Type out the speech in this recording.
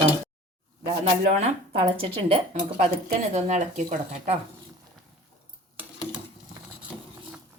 നല്ലോണം തിളച്ചിട്ടുണ്ട്. നമുക്ക് പതുക്കനെ ഇതൊന്ന് ഇളക്കി കൊടുക്കാം കേട്ടോ.